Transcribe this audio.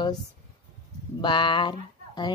12 અને.